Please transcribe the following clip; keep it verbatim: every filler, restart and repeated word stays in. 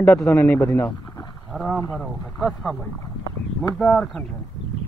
तो नहीं बदीना। हराम भरो कसम है मुर्दार खंडन।